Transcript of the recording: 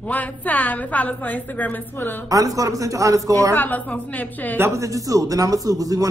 One time, and follow us on Instagram and Twitter. Underscore the potential underscore. And follow us on Snapchat. Double potential 2, the number 2, because we want